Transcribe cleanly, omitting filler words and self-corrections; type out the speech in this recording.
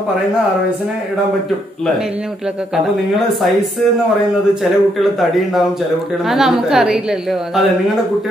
പറയുന്ന 6 വയസ്സിന് ഇടാൻ പറ്റും അല്ലേ? മെലിഞ്ഞ കുട്ടികൾക്കൊക്കെ. അപ്പൊ നിങ്ങള് സൈസ് എന്ന് പറയുന്നത് ചില കുട്ടികൾ തടി ഉണ്ടാവും, ചില കുട്ടികൾ നമുക്കറിയില്ലല്ലോ. അതെ, നിങ്ങളുടെ കുട്ടികൾ.